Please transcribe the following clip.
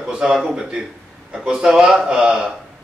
Acosta va a competir. Acosta va a.